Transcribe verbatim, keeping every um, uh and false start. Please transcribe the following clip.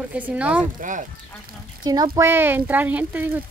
Porque si no, si no puede entrar gente, dijo.